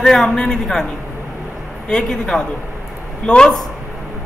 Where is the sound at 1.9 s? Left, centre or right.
Centre.